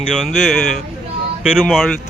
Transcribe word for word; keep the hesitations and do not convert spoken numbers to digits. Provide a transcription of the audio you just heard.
இங்கே வந்து பெருமாள்.